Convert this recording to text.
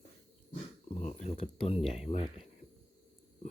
บางอันก็ต้นใหญ่มากเลยนะครับ